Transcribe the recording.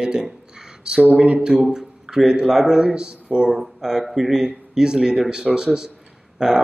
So we need to create libraries for query easily the resources.